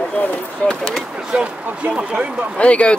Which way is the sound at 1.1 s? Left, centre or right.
Right.